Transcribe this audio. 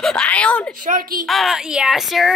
I own... Sharky. Yeah, sir?